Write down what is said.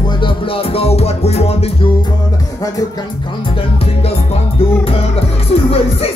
Whether black or what we want the human, and you can count them fingers pan to end. See racist.